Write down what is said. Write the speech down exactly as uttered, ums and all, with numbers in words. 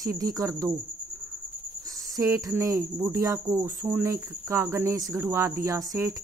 सीधी कर दो। सेठ ने बुढ़िया को सोने का गणेश गढ़वा दिया। सेठ।